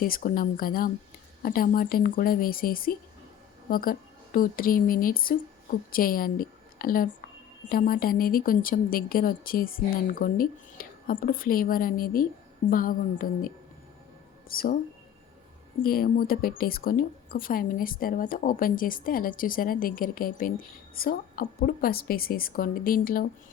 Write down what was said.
వేసుకున్నాం కదా, ఆ టమాటాని కూడా వేసేసి ఒక 2-3 మినిట్స్ కుక్ చేయండి. అలా టమాటా అనేది కొంచెం దగ్గర వచ్చేసింది అనుకోండి, అప్పుడు ఫ్లేవర్ అనేది బాగుంటుంది. సో మూత పెట్టేసుకొని ఒక 5 మినిట్స్ తర్వాత ఓపెన్ చేస్తే అలా చూసారా దగ్గరికి అయిపోయింది. సో అప్పుడు పసుపు వేసేసుకోండి దీంట్లో.